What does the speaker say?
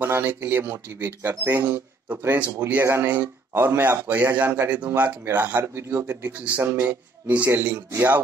बनाने के लिए मोटिवेट करते हैं। तो फ्रेंड्स भूलिएगा नहीं। और मैं आपको यह जानकारी दूंगा कि मेरा हर वीडियो के डिस्क्रिप्शन में नीचे लिंक दिया।